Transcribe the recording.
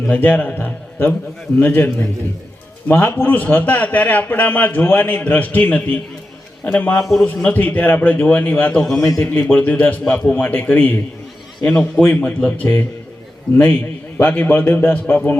નજારા હતા તબ નજર નહીં થી. મહાપુરુષ હતા ત્યારે આપણામાં જોવાની દ્રષ્ટિ નથી, અને મહાપુરુષ નથી ત્યારે આપણે જોવાની વાતો ગમે તેટલી બળદેવદાસ બાપુ માટે કરીએ એનો કોઈ મતલબ છે નહીં. બાકી બળદેવદાસ બાપુનું.